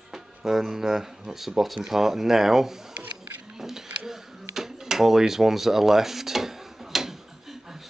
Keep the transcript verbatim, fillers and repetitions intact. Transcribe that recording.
And uh, that's the bottom part. And now, all these ones that are left,